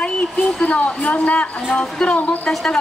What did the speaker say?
いいピンクのいろんな袋を持った人が。